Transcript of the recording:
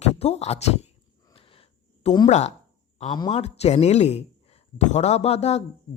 আছে। তোমরা আমার চ্যানেলে ধরাবাঁধা।